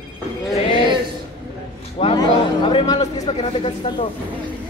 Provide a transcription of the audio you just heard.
3, 4. Abre más los pies para que no te canses tanto.